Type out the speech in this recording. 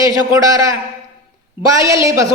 ಕೊಡಾರ ಬಾಯಲ್ಲಿ.